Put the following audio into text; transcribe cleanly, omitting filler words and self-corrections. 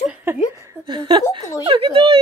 Куклу и А кто?